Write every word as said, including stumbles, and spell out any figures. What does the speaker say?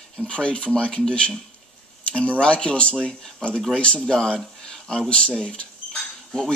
And prayed for my condition. And miraculously, by the grace of God, I was saved. What we